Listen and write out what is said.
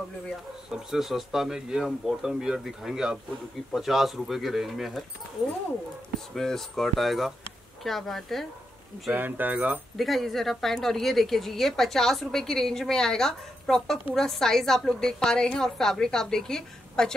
भैया? सबसे सस्ता में ये हम बॉटम वियर दिखाएंगे आपको, जो कि 50 रुपए के रेंज में है। इसमें स्कर्ट आएगा, क्या बात है, पैंट आएगा, दिखाइए जरा पैंट। और ये देखिए जी, ये 50 रुपए की रेंज में आएगा। प्रॉपर पूरा साइज आप लोग देख पा रहे हैं और फैब्रिक आप देखिए।